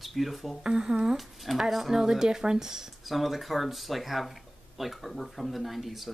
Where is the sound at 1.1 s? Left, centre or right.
Centre.